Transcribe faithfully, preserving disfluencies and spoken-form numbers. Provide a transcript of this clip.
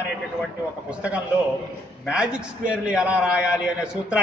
అనేటటువంటి ఒక పుస్తకంలో మ్యాజిక్ స్క్వేర్లు ఎలా రాయాలి అనే సూత్రాన్ని.